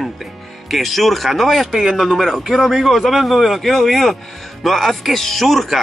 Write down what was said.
Que surja, no vayas pidiendo el número, quiero amigos, dame el número, quiero amigos. No, haz que surja.